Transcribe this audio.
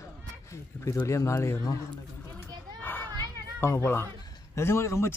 இப்போ இது வழியாக மேலே ஏறணும். வாங்க போகலாம். நிஜமாலே ரொம்ப.